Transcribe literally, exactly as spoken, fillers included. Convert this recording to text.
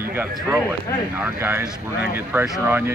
You got to throw it. And our guys, we're going to get pressure on you.